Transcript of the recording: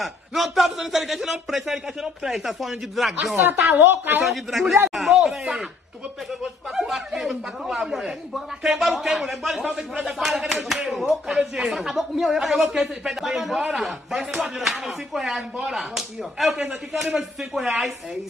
Não tá funcionando, esse alicate não presta, esse alicate não presta, só unha de dragão. A senhora tá louca, é? De dragão. Mulher moça! Que eu vou pegar, eu vou espatular aqui, eu vou espatular, mulher. Quer embora o quê, mulher? Bora então, tem que prender, para, cadê meu dinheiro? Cadê o dinheiro? A senhora acabou com minha unha. Acabou o quê? Você pega, vem embora. Vai sua dinheiro, R$5, embora. Aqui, ó. É o que isso aqui? Cadê meus R$5? É isso.